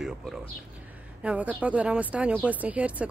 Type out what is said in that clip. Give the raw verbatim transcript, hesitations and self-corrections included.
I oporavak. Evo, kad pogledamo stanje u Bosni i Hercegovini,